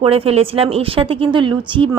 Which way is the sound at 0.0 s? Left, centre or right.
Right.